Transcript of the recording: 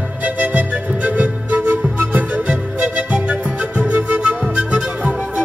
(no speech)